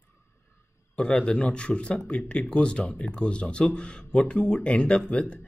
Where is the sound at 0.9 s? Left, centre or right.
Centre.